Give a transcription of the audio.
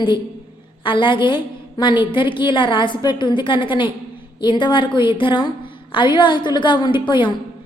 అలాగే మన ఇద్దరికీ ఇలా రాసిపెట్టి ఉంది కనుకనే ఇంతవరకు ఇద్దరం అవివాహితులుగా ఉండిపోయాం.